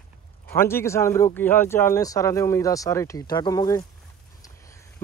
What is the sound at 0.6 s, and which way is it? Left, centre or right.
Speech, centre.